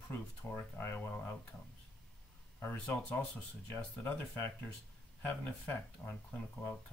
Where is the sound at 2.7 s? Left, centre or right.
Left.